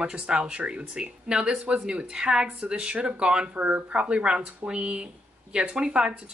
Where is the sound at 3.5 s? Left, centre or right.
Right.